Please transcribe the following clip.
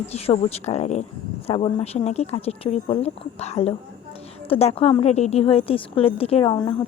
সবুজ কালারের। শ্রাবণ মাসে নাকি কাচের চুড়ি পরলে খুব ভালো। তো দেখো আমরা রেডি হয়ে তো স্কুলের দিকে রওনা।